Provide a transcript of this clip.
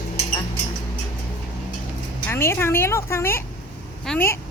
ไป ทางนี้ทางนี้ลูกทางนี้ ทางนี้